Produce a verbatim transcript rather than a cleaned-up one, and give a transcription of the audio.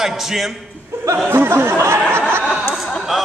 Jim.